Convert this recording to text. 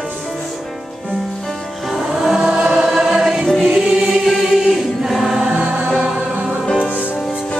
Hide me now.